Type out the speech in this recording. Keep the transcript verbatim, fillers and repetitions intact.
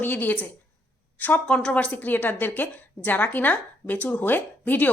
দিয়েছে সব কন্ট্রোভার্সি ক্রিয়েটারদেরকে, যারা কিনা বেচুর হয়ে ভিডিও।